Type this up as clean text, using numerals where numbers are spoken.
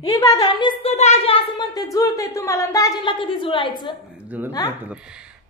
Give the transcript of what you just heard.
हे बघा, नुसतं दाजी असं म्हणते जुळतंय तुम्हाला, दाजीला कधी जुळायचं? जुळत नाही तुला.